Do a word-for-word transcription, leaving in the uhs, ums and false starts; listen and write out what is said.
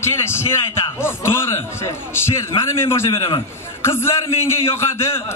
Kela she'r aytamiz. To'g'ri. She'r. Mana men boshlab beraman. Qizlar menga yoqadi.